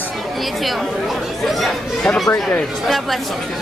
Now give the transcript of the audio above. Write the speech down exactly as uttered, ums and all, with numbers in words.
You too. Have a great day. God bless you.